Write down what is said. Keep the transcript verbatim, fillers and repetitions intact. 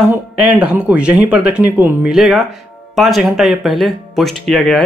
हूँ एंड हमको यहीं पर देखने को मिलेगा, पाँच घंटा ये पहले पोस्ट किया गया है।